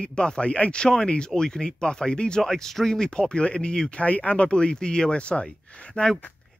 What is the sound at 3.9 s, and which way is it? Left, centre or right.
Speech, left.